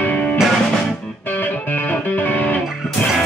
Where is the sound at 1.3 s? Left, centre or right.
Left.